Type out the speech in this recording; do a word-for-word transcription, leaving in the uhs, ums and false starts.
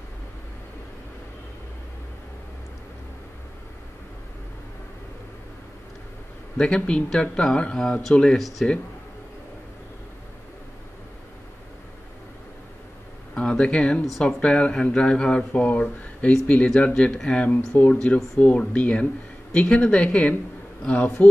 দেখেন প্রিন্টারটা চলে এসছে। দেখেন software and driver for H P LaserJet M four zero four D N. এখানে দেখেন।